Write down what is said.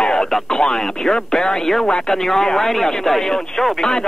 The clams. You're wrecking your own radio station. My own show because